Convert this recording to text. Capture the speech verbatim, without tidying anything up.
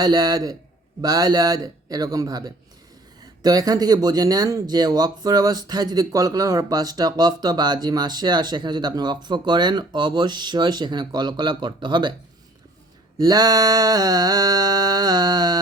Balad Balad এরকমভাবে। তো এখান থেকে বুঝে নেন যে ওয়াকফের অবস্থায় যদি কলকলার হরফ পাঁচটা কফ তো বা জিম আসে আর সেখানে যদি আপনি ওয়াকফ করেন, অবশ্যই সেখানে কলকলা করতে হবে। লা।